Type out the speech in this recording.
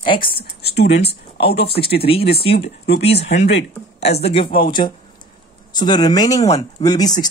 X students out of 63 received rupees 100 as the gift voucher. So the remaining one will be